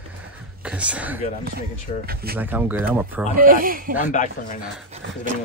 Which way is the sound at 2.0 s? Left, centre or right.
Right.